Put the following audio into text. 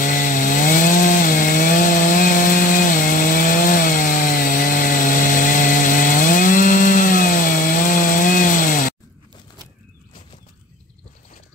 (no speech)